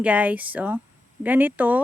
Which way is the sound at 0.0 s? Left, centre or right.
Centre.